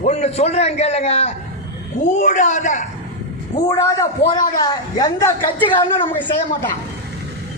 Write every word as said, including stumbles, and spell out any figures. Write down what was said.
ஒன்று சொல்றேன் கேளுங்க, கூடாத கூடாத போராட எந்த கட்சிக்காரனும் நமக்கு செய்ய மாட்டான்.